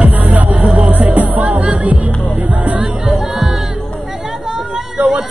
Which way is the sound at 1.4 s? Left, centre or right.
Right.